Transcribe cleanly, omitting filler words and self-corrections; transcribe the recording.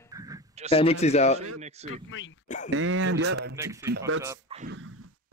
Yeah, Nixie's out. And yep. Nixie fucked up.